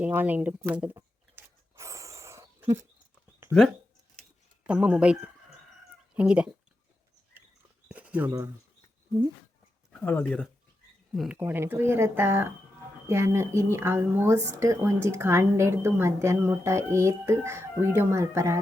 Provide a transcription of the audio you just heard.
Online book ಮಂತದ್ದು. ತಮ್ಮ mobile ಹೆಂಗಿದೆ? ಹಾಳಾದಿಯರ. ಕೋಡನೆ. ತೂಯರತ, ಯಾನ್ ಇನಿ ಆಲ್ಮೋಸ್ಟ್ ಒಂಜಿ ಕಾಂಡೆರ್ದು ಮಧ್ಯಾಹ್ನ ಮುಟ ಏತ್ ವೀಡಿಯೋ ಮಲ್ಪರ.